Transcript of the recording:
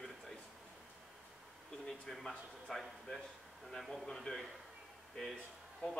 Give it a taste. Doesn't need to be massively tight for this. And then what we're going to do is hold